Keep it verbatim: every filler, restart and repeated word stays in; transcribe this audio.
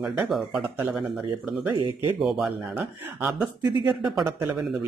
പടത്തലവൻ എന്നറിയപ്പെടുന്നത് A K ഗോപാലനാണ്. അധസ്ഥിതികരുടെ പടത്തലവൻ എന്ന്.